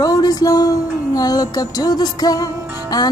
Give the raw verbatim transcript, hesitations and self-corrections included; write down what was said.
Road is long, I look up to the sky. And